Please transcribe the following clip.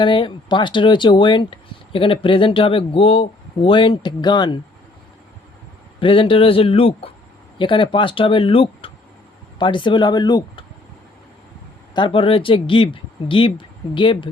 এখানে পাস্টে রয়েছে ওয়েন্ট, এখানে প্রেজেন্টে হবে গো, ওয়েন্ট, গন। প্রেজেন্টে রয়েছে লুক, এখানে পাস্ট হবে লুকড, পার্টিসিপল হবে লুকড। তারপর রয়েছে give, give, gave.